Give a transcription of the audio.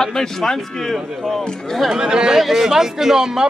Hat meinen Schwanz genommen. Wer ist Schwanz genommen?